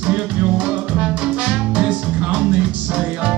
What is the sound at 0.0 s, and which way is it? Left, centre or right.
Music, right.